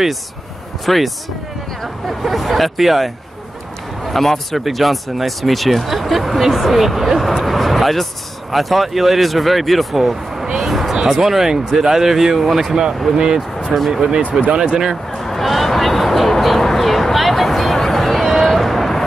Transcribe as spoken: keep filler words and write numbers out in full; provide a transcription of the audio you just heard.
Freeze. Freeze. No, no, no, no. F B I. I'm Officer Big Johnson. Nice to meet you. Nice to meet you. I just, I thought you ladies were very beautiful. Thank you. I was wondering, did either of you want to come out with me for me with me to a donut dinner? Um, I'm okay, thank you. Bye, Lindsay. See you.